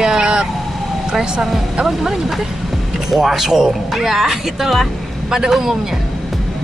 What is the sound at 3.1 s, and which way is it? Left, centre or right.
A man's voice, centre.